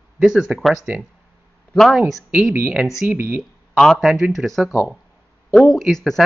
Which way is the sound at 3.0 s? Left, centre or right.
Right.